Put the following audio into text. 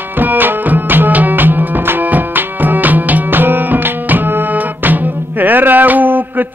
फेर ऊक।